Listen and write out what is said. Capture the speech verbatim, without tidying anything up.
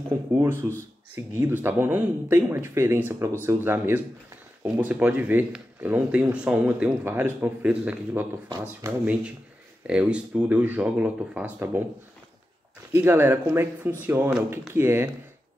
Concursos seguidos, tá bom? Não tem uma diferença para você usar mesmo. Como você pode ver, eu não tenho só um, eu tenho vários panfletos aqui de Lotofácil. Realmente, é, eu estudo, eu jogo Lotofácil, tá bom? E galera, como é que funciona? O que que é?